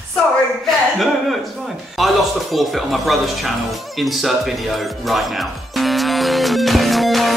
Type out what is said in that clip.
Sorry, Ben. No, it's fine. I lost a forfeit on my brother's channel. Insert video right now.